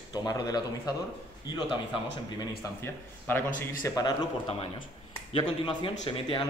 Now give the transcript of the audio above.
Tomarlo del atomizador y lo tamizamos en primera instancia para conseguir separarlo por tamaños. Y a continuación se mete a